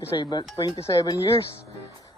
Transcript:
27 years.